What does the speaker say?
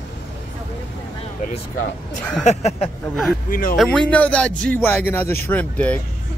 That is a cop. We know. And we know that G-Wagon has a shrimp dick.